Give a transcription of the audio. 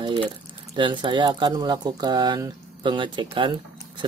Air. Dan saya akan melakukan pengecekan.